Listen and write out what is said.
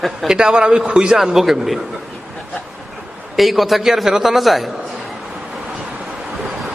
এটা আবার আমি খুঁজে আনবো কেমনি? এই কথা কি আর ফেরত আনা যায়?